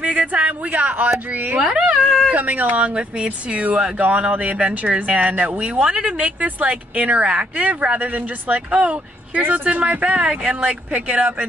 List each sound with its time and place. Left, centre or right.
0.0 s speech: right
1.6 s speech: right
2.3 s speech: right
6.1 s speech: right